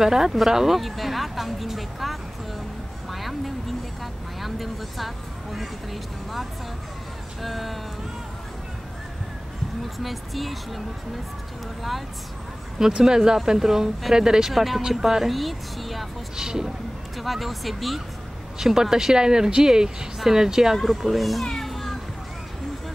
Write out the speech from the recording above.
Eliberat, bravo! Am eliberat, am vindecat, mai am de vindecat, mai am de învățat, omul cât trăiește învață. Mulțumesc ție și le mulțumesc celorlalți. Mulțumesc, da, pentru încredere și participare. Ne-am întâlnit și a fost ceva deosebit. Și împărtășirea energiei și sinergia grupului. Da.